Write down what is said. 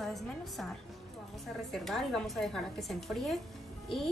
A desmenuzar. Lo vamos a reservar y vamos a dejar a que se enfríe y